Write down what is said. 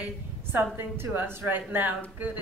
Something to us right now. Good.